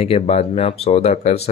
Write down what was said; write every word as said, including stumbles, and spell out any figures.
के बाद में आप सौदा कर सकते।